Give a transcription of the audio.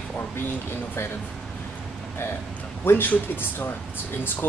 Or being innovative. When should it start? In school?